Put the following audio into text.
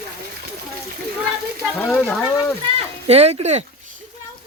ए इकडे.